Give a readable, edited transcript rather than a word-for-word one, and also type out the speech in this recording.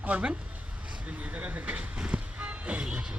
করবেন। এই দেখেন।